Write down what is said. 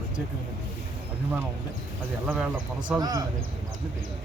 ప్రత్యేకమైనటువంటి అభిమానం ఉంది. అది ఎల్లవేళ కొనసాగుతుందనేటువంటి మాటని తెలియదు.